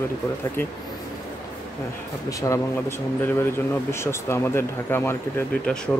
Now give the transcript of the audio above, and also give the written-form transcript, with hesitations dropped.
করে থাকি। আপনি সারা বাংলাদেশে হোম ডেলিভারির জন্য বিশ্বস্ত। আমাদের ঢাকা মার্কেটে দুইটা শোরুম।